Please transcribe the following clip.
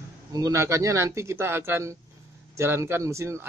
Menggunakannya nanti kita akan jalankan mesin.